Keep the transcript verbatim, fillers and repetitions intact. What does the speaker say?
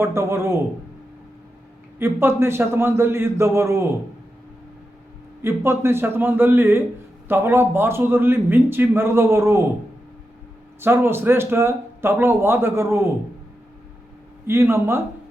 ಕೊಟ್ಟವರು, ಇಪ್ಪತ್ತನೇ ಶತಮಾನದಲ್ಲಿ ಇದ್ದವರು, ಇಪ್ಪತ್ತನೇ ಶತಮಾನದಲ್ಲಿ ತಬಲಾ ಬಾರಿಸೋದ್ರಲ್ಲಿ ಮಿಂಚಿ ಮೆರೆದವರು, ಸರ್ವಶ್ರೇಷ್ಠ ತಬಲಾ ವಾದಕರು ಈ ನಮ್ಮ.